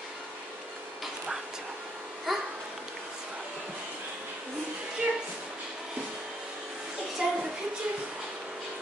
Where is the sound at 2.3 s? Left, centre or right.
Centre.